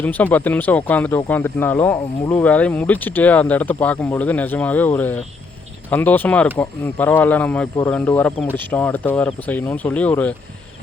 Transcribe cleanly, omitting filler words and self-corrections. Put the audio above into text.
நிமிஷம் 10 நிமிஷம் உட்காந்துட்டுனாலும் முழு வேலையும் முடிச்சுட்டு அந்த இடத்த பார்க்கும்பொழுது நிஜமாவே ஒரு சந்தோஷமாக இருக்கும். பரவாயில்ல, நம்ம இப்போ ஒரு 2 வரப்பு முடிச்சிட்டோம், அடுத்த வரப்பு செய்யணும்னு சொல்லி ஒரு